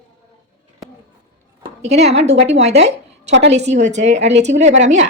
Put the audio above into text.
এখানে আমার 2 বাটি ময়দায় 6টা লেচি হয়েছে। আর লেচিগুলো এবার আমি